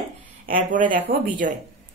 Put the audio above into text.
এরপরে দেখো বিজয়।